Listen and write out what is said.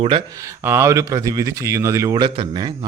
ആ ഒരു പ്രതിവിധി ചെയ്യുന്നതിലൂടെ തന്നെ.